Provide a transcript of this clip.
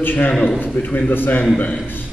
Channels between the sandbanks.